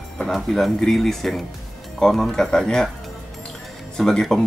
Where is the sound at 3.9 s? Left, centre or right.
Centre.